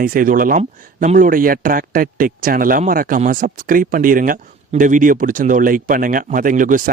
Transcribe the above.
செய்து கொள்ளலாம். நம்மளுடைய டிராக்டர் டெக் சேனலை மறக்காமல் சப்ஸ்கிரைப் பண்ணிடுங்க. இந்த வீடியோ பிடிச்சிருந்தோ லைக் பண்ணுங்கள், மற்றவங்களுக்கு.